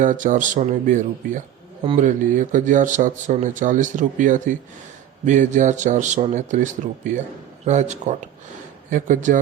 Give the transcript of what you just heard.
402 રૂપિયા. અમરેલી 1740 રૂપિયાથી 2430 રૂપિયા. રાજકોટ 1000.